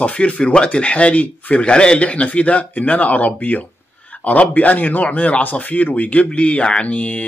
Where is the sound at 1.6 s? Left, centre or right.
Left.